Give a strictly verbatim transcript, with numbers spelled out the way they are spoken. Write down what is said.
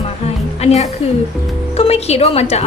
มาให้ อันเนี้ยคือก็ไม่คิดว่ามันจะ